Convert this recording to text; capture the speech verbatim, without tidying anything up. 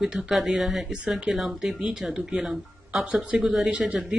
कोई धक्का दे रहा है, इस तरह की अलामतें भी जादू की अलामत। आप सबसे गुजारिश है, जल्दी।